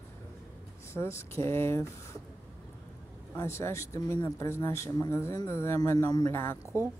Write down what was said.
С кеф. А сега ще мина през нашия магазин да взема едно мляко.